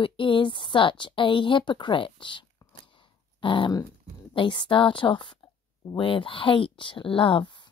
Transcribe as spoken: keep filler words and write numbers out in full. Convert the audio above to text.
Is such a hypocrite. Um, they start off with hate, love.